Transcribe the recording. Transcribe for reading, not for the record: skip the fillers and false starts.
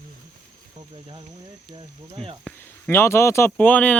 Nyob txhob puab nej.